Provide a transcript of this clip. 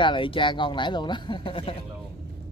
Ra là y chang con nãy luôn đó. Chang luôn.